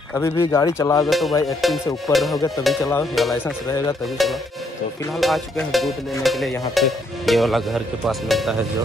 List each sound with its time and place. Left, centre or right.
0.1 s speech: centre
1.0 s speech: centre
2.8 s speech: centre
3.2 s speech: centre